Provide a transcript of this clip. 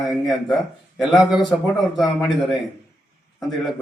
ಹೆಂಗೆ ಅಂತ. ಎಲ್ಲ ಥರ ಸಪೋರ್ಟ್ ಅವ್ರು ಮಾಡಿದ್ದಾರೆ ಅಂತ ಹೇಳಕ್.